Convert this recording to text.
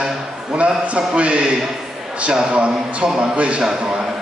有哪插过社团，创办过社团。